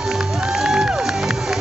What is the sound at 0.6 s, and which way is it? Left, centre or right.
Music, centre.